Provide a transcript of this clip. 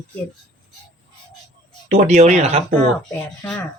7 ตัวเดียวเนี่ยเหรอครับปู่ 985